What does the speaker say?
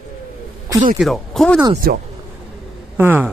くどいけど、コブなんですよ。うん。